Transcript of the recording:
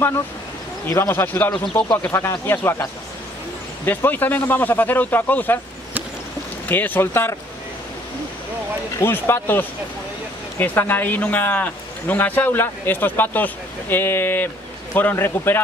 Humanos e vamos a axudalos un pouco a que fagan aquí a súa casa. Despois tamén vamos a facer outra cousa, que é soltar uns patos que están aí nunha xaula. Estos patos foron recuperados.